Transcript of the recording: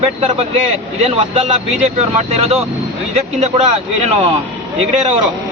ಅಂಬೇಡ್ಕರ್ ಬಗ್ಗೆ ಇದೇನು ಹೊಸದಲ್ಲ, ಬಿಜೆಪಿ ಅವ್ರು ಮಾಡ್ತಾ ಇರೋದು. ಇದಕ್ಕಿಂತ ಕೂಡ ಏನು ಹೆಗ್ಡೆರವರು.